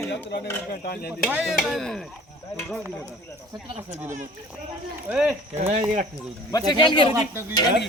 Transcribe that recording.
बच्चे.